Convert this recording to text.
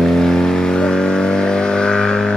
(no speech)